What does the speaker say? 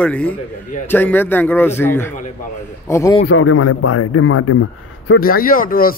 လေ ချိန်မဲတန်ကရောစီ မှာလည်းပါပါတယ်ဗျ ။အော်ဘုံဘုံဆောင်ထဲမှာလည်းပါတယ်တင်မတင်မဆိုတရားကြီးတော့တော်တော်။